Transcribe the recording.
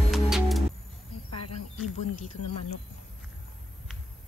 May parang ibon dito na manok.